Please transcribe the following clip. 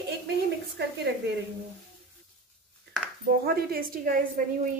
एक में ही मिक्स करके रख दे रही हूँ। बहुत ही टेस्टी गाइस बनी हुई।